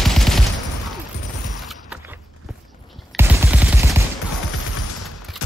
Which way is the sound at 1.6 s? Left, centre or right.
Centre.